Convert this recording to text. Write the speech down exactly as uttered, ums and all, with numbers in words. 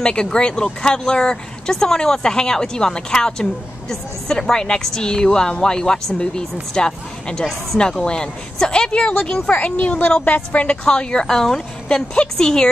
Make a great little cuddler, just someone who wants to hang out with you on the couch and just sit right next to you um, while you watch some movies and stuff and just snuggle in. So if you're looking for a new little best friend to call your own, then Pixie here.